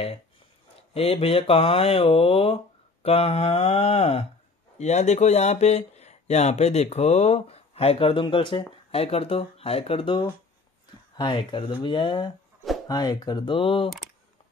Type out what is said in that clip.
ए भैया कहाँ है वो, कहाँ? यहाँ देखो, यहाँ पे देखो। हाय कर दो अंकल से, हाय कर दो, हाय कर दो, हाय कर दो भैया, हाय कर दो।